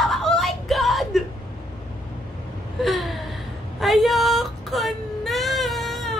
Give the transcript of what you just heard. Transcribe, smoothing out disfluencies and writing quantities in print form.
Oh my God! Ayoko na!